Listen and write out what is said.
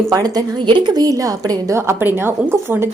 பணத்தை நான் எடுக்கவே இல்லை அப்படின்னதோ, அப்படின்னா உங்க போனை